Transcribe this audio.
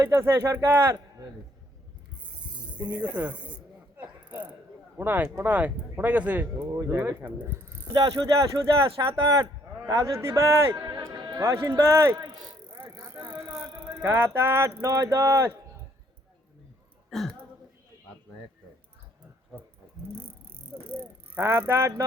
হইতাছে সরকার। কোন গেছে? কোনায় কোনায় কোনায় গেছে? ওই জায়গার সামনে। সোজা সোজা সোজা 7 8 তাজউদ্দিন ভাই, মহসিন ভাই, 7 8 9 10 7 8 9।